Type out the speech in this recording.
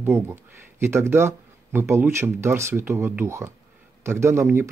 Богу. И тогда мы получим дар Святого Духа. Тогда нам не